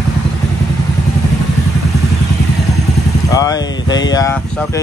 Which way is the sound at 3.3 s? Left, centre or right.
Centre.